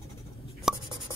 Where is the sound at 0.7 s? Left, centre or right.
Centre.